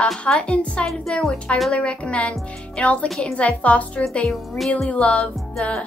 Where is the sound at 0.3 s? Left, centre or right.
Left.